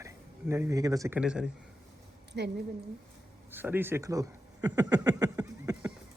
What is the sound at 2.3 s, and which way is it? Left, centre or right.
Speech, right.